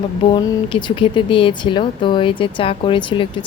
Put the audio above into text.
বোন কিছু খেতে দিয়েছিল, তো এই যে চা করেছিল, একটু।